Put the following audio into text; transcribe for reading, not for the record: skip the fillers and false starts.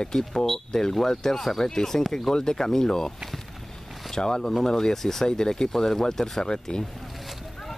Equipo del Walter Ferretti. Dicen que gol de Camilo. Chavalo número 16 del equipo del Walter Ferretti.